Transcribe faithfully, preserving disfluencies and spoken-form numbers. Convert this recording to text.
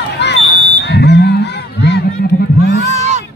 Rehan yang akan melakukan hold.